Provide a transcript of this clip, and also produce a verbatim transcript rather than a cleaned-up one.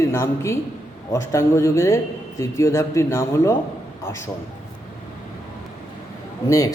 নাম কি? অষ্টাঙ্গ যোগের তৃতীয় ধাপটির নাম হলো আসন। নেক্সট।